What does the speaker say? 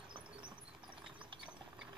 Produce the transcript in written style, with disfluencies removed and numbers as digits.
(no speech)